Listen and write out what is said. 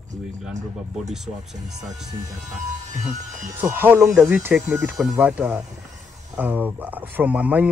Doing Land Rover body swaps and such things like that. Yes. So how long does it take maybe to convert from a manual